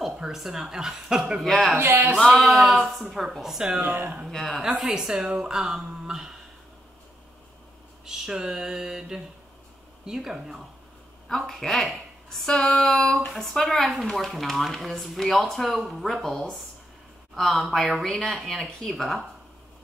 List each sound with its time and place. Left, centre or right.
0.0 s a woman's voice: centre
1.4 s speech: centre
1.8 s music: right
2.3 s a woman's voice: centre
4.3 s speech: centre
4.7 s a woman's voice: centre
5.3 s a sound: centre
8.0 s a woman's voice: centre
11.2 s speech: centre